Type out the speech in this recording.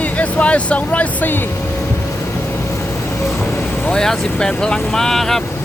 SY 204 158 พลังม้าครับ